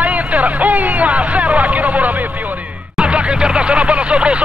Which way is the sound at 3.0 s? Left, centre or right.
Right.